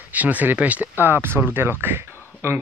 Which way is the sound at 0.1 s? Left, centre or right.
Right.